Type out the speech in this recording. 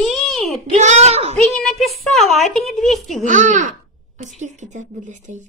Нет, ты не написала, а это не 200 гривен. А скільки це буде стоїть?